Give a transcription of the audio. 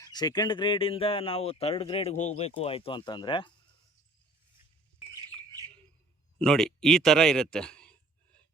Second ಗ್ರೇಡಿಂದ ನಾವು third ಗ್ರೇಡ್ಗೆ ಹೋಗಬೇಕು ಆಯಿತು ಅಂತಂದರೆ ನೋಡಿ, ಈ ಥರ ಇರುತ್ತೆ.